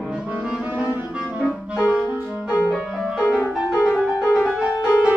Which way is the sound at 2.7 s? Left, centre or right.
Centre.